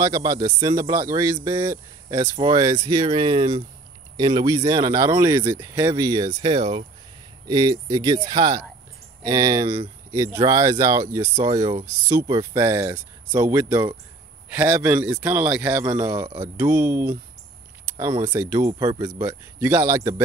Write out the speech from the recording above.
Like about the Cinderblock raised bed, as far as here in Louisiana, not only is it heavy as hell, it gets hot and it dries out your soil super fast. So with the having, it's kind of like having a dual, I don't want to say dual purpose, but you got like the